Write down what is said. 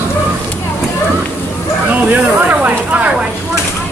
No, the other way. Other way, other way.